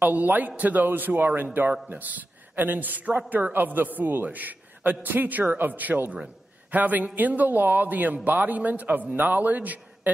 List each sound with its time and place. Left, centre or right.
0.0 s a woman's voice: right